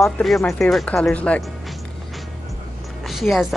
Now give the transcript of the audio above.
All three of my favorite colors. Like, she has the